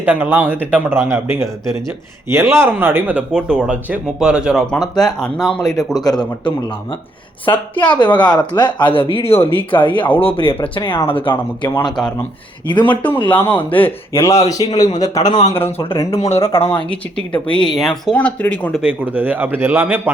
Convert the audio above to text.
திட்டங்கள்லாம் வந்து திட்டமிடுறாங்க அப்படிங்கிறத தெரிஞ்சு எல்லாரும் முன்னாடியும் இதை போட்டு உடச்சி 30 லட்ச ரூபா பணத்தை அண்ணாமலைகிட்ட கொடுக்கறத மட்டும் இல்லாமல் சத்யா விவகாரத்தில் அதை வீடியோ லீக் ஆகி அவ்வளோ பெரிய பிரச்சனையானதுக்கான முக்கியமான காரணம் இது மட்டும் இல்லாமல் வந்து எல்லா விஷயங்களையும் வந்து கடன் வாங்குறதுன்னு சொல்லிட்டு 2-3 தடவை கடன் வாங்கி சிட்டிக்கிட்ட போய் என் ஃபோனை திருடி கொண்டு போய் கொடுத்தது அப்படி இது எல்லாமே.